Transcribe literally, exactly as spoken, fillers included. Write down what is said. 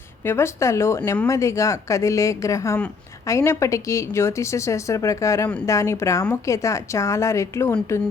వ్యవస్థలో నెమ్మదిగా కదిలే గ్రహం. అయినప్పటికీ జ్యోతిష శాస్త్ర ప్రకారం దాని ప్రాముఖ్యత చాలా రెట్లు ఉంటుంది.